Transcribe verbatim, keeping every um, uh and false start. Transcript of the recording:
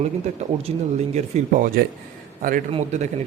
কিন্তু একটা অরিজিনাল লিঙ্গের ফিল পাওয়া যায়। আর এটার মধ্যে দেখেন।